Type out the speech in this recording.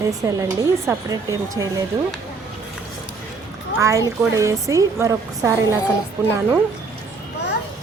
వేసానండి, సపరేట్ ఏం చేయలేదు. ఆయిల్ కూడా వేసి మరొకసారి ఇలా కలుపుకున్నాను.